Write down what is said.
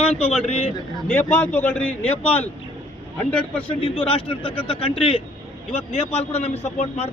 ತಗೊಳ್ರಿ, ನೇಪಾಲ್ ತಗೊಳ್ರಿ. ನೇಪಾಲ್ 100% ಹಿಂದೂ ರಾಷ್ಟ್ರ ಇರ್ತಕ್ಕಂಥ ಕಂಟ್ರಿ. ಇವತ್ತು ನೇಪಾಲ್ ಕೂಡ ನಮಗೆ ಸಪೋರ್ಟ್ ಮಾಡ್ತಾ.